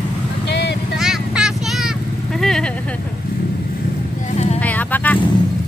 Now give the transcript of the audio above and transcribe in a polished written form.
Oke, di Tasnya. Kayak apa, Kak?